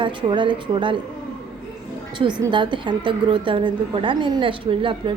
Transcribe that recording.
చూడాలి. చూసిన తర్వాత ఎంత గ్రోత్ అనేది కూడా నేను నెక్స్ట్ వీడియోలో అప్లోడ్.